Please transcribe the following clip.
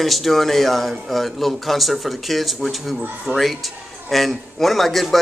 Finished doing a little concert for the kids, who were great. And one of my good buddies.